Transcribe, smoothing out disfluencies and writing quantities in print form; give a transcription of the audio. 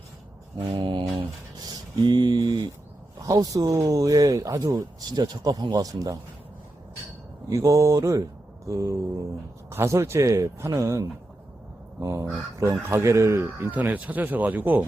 이 하우스에 아주 진짜 적합한 것 같습니다. 이거를 그 가설재 파는 그런 가게를 인터넷에 찾으셔가지고.